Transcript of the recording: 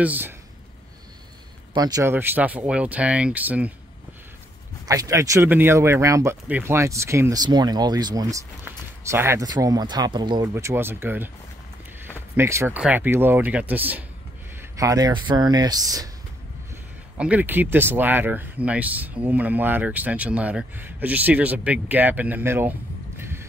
Bunch of other stuff, oil tanks, and I should have been the other way around, but the appliances came this morning, all these ones. So I had to throw them on top of the load, which wasn't good. Makes for a crappy load. You got this hot air furnace. I'm going to keep this ladder, nice aluminum ladder, extension ladder. As you see, there's a big gap in the middle.